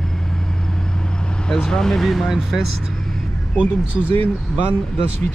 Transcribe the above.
Es war mir wie immer ein Fest. Und um zu sehen, wann das Video